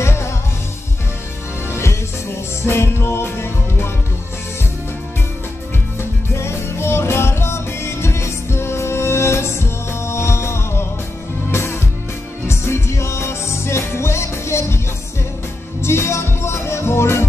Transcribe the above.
Eso se lo dejo a Dios. Él borrará mi tristeza. Si ya se fue, ¿qué de hacer? Ya no ha de volver.